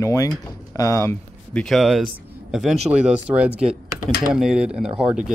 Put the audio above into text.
Annoying because eventually those threads get contaminated and they're hard to get.